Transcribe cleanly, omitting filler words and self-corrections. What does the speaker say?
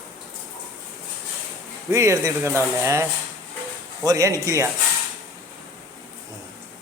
Video எடுத்துக்கிட்டு இருக்கேன்டா உன்னை. போறியா நிற்கிறியா?